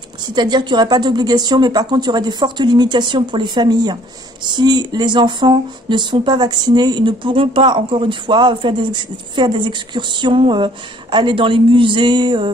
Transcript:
C'est-à-dire qu'il n'y aurait pas d'obligation, mais par contre, il y aurait des fortes limitations pour les familles. Si les enfants ne sont pas vaccinés, ils ne pourront pas, encore une fois, faire des excursions, aller dans les musées.